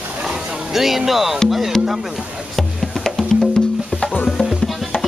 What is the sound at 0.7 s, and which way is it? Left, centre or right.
Speech, centre.